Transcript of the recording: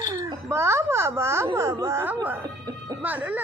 বাবা বাবা বাবা, ভালো।